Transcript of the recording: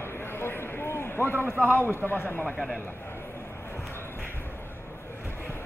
Kontrollista hauista vasemmalla kädellä.